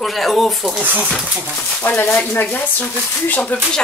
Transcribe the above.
Au four. Oh là là, il m'agace, j'en peux plus, j'en peux plus.